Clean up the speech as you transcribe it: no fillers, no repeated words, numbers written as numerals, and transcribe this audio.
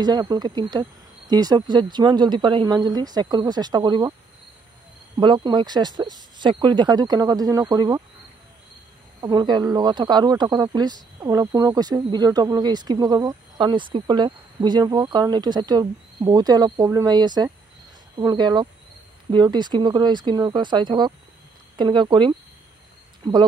যায়। আপোনালোকে 3:30ৰ পিছত যিমান জল্দি পাৰে সিমান জল্দি চেক কৰিব চেষ্টা কৰিব। বলক, মই চেক কৰি দেখাই দিওঁ কেনেকুৱা ধৰণৰ কৰিব। আপোনালোকে লগত থকা। আৰু এটা কথা, প্লিজ আপোনালোক পুনৰ কৈছোঁ, ভিডিঅ'টো আপোনালোকে স্কিপ নকৰিব, কাৰণ স্কিপ কৰিলে বুজি নাপাব, কাৰণ এইটো ছাইটৰ বহুতে অলপ প্ৰব্লেম আহি আছে। আপোনালোকে অলপ ভিডিঅ'টো স্কিপ নকৰিব, স্কিপ নকৰি চাই থাকক কেনেকৈ কৰিম। বলক।